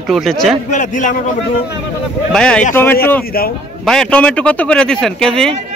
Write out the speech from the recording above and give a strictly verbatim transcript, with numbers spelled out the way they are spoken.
উঠেছে। ভাইয়া এই টমেটো, ভাইয়া টমেটো কত করে দিচ্ছেন কেজি?